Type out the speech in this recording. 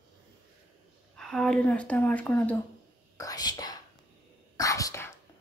ಹಾಲನ್ನು ಅರ್ಥ ಮಾಡ್ಕೊಳೋದು ಕಷ್ಟ ಕಷ್ಟ.